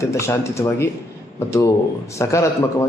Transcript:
ಅತ್ಯಂತ ಶಾಂತಿಯುತವಾಗಿ ಮತ್ತು ಸಕಾರಾತ್ಮಕವಾಗಿ.